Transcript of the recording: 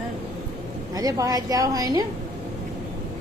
আজকে বাজার যাওয়া হয়নি।